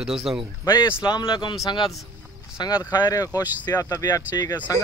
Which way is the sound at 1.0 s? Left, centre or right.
Left.